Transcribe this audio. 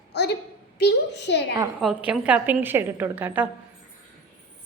ഒരു പിങ്ക് ഷെയ്ഡാണ്. ആ, ഓക്കെ, നമുക്ക് ആ പിങ്ക് ഷെയ്ഡ് ഇട്ട് കൊടുക്കാം കേട്ടോ.